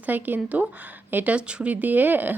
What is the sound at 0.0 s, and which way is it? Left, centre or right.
A woman's voice, right.